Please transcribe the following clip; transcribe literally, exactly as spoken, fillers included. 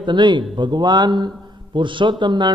નહીં, ભગવાન પુરુષોત્તમ.